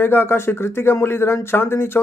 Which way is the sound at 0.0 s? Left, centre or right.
Left.